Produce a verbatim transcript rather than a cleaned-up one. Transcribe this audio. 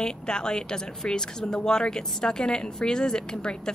That way it doesn't freeze, because when the water gets stuck in it and freezes, it can break the